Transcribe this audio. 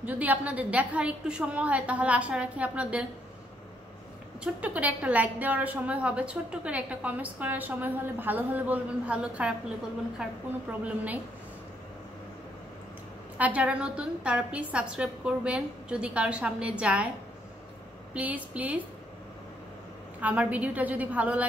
যদি আপনাদের দেখার একটু সময় হয় তাহলে আশা রাখি আপনাদের ছোট্ট করে একটা লাইক দেওয়ার সময় হবে, ছোট্ট করে একটা কমেন্টস করার সময় হলে ভালো হলে বলবেন ভালো, খারাপ হলে বলবেন খারাপ, কোনো প্রবলেম নেই। আর যারা নতুন তারা প্লিজ সাবস্ক্রাইব করবেন যদি কারোর সামনে যায়, প্লিজ প্লিজ। আমার ভিডিওটা যদি ভালো লাগে।